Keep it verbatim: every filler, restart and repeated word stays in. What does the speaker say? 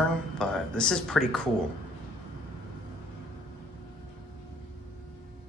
But this is pretty cool.